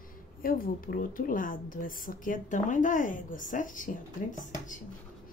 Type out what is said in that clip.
Eu vou pro outro lado. Essa aqui é tamanho da égua, certinho, ó, 30 centímetros.